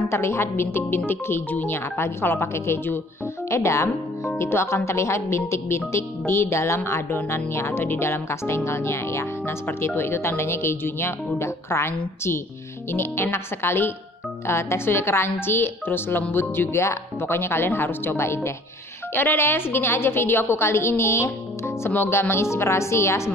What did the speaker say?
Terlihat bintik-bintik kejunya, apalagi kalau pakai keju edam itu akan terlihat bintik-bintik di dalam adonannya atau di dalam kastengelnya ya. Nah, seperti itu tandanya kejunya udah crunchy. Ini enak sekali, teksturnya crunchy, terus lembut juga. Pokoknya kalian harus cobain deh. Ya udah deh, segini aja video aku kali ini. Semoga menginspirasi ya.